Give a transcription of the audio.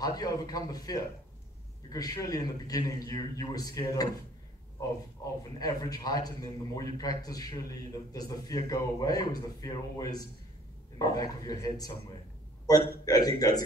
How do you overcome the fear? Because surely in the beginning you were scared of an average height, and then the more you practice, surely does the fear go away, or is the fear always in the back of your head somewhere? But I think that's